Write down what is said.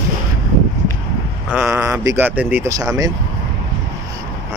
Bigatin dito sa amin.